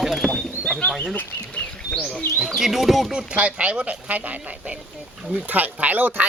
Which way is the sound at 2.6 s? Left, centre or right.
Centre.